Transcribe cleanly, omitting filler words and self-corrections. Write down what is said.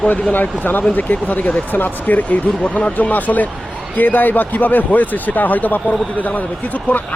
করে দিবেন আর একটু জানাবেন যে কে কোথা থেকে দেখছেন। আজকের এই দুর্ঘটনার জন্য আসলে কে দায়ী বা কিভাবে হয়েছে সেটা হয়তো বা পরবর্তীতে জানা যাবে। কিছুক্ষণ।